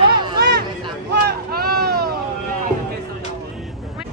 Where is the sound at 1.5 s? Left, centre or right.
Right.